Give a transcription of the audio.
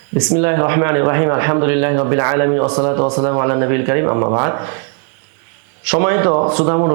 বিসমিল্লাহির রহমানির রহিম, আলহামদুলিল্লাহি রাব্বিল আলামিন, ওয়াসসালাতু ওয়াসসালামু আলা নবিল কারীম, আম্মা বা'দ। সম্মানিত শ্রোতা।